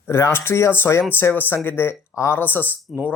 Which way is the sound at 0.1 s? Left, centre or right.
Left.